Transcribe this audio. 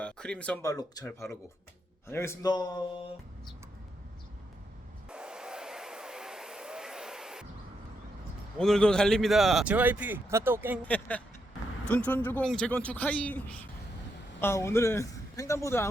크림 선블록 잘 바르고 다녀오겠습니다. 오늘도 달립니다. JYP 갔다 올갱. 둔촌주공 재건축 hi. 아, 오늘은 횡단보도 안.